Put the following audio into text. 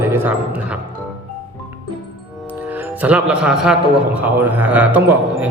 เลยด้วยซ้ำนะครับ สำหรับราคาค่าตัวของเขานะฮะต้องบอกอย่าง